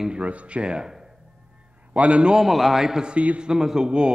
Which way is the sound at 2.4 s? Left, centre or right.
Centre.